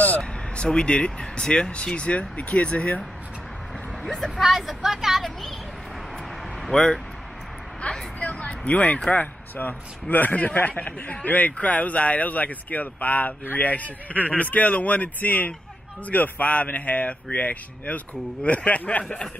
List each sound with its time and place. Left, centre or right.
0.2 s speech: centre
4.0 s speech: centre
4.4 s speech: centre
6.7 s speech: left
7.8 s speech: left
9.2 s a man's voice: left